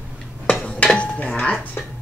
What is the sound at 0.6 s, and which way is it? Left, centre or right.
Dishes, centre.